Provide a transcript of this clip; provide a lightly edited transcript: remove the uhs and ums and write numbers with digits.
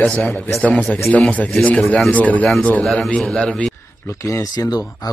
Casa. Estamos aquí descargando el RV, lo que viene siendo.